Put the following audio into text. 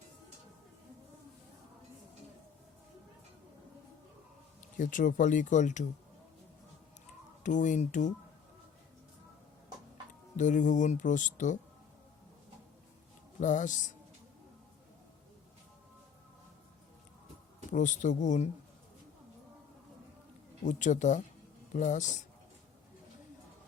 ক্ষেত্রফল equal to 2 into দৈর্ঘ্য গুণ প্রস্থ প্লাস প্রস্থ গুণ উচ্চতা প্লাস।